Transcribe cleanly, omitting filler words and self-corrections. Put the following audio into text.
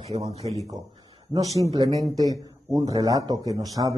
Evangélico, no simplemente un relato que nos habla.